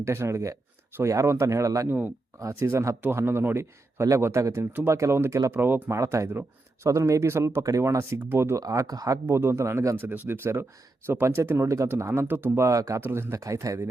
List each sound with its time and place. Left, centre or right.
0.0 s speech: right
4.6 s speech: right
6.0 s speech: right
8.6 s speech: right
9.2 s speech: right
12.5 s speech: right
13.0 s speech: right